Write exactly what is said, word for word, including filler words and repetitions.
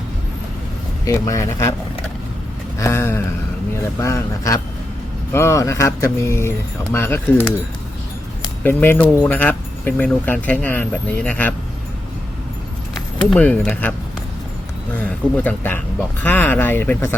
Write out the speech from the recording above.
เทมานะครับ อ่า มีอะไรบ้างนะครับ ก็นะครับจะมีออกมาก็คือ เป็นเมนูนะครับ เป็นเมนูการใช้งานแบบนี้นะครับ คู่มือนะครับ อ่าคู่มือต่างๆ บอกค่าอะไรเป็นภาษา